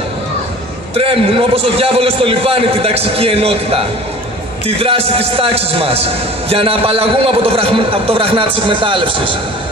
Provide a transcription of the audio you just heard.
Τρέμουν όπως ο διάβολος στο λιβάνι την ταξική ενότητα, τη δράση της τάξης μας, για να απαλλαγούμε από το βραχνά της εκμετάλλευσης.